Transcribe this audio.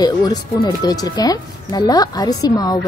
ஒரு ஸ்பூன் எடுத்து வச்சுருக்கேன். நல்லா அரிசி மாவு.